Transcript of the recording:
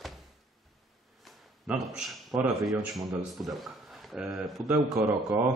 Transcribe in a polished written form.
No dobrze, pora wyjąć model z pudełka. Pudełko Roco.